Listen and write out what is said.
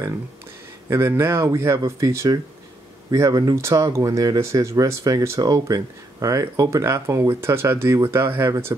And then now we have a feature. We have a new toggle in there that says rest finger to open. All right, open iPhone with TouchID without having to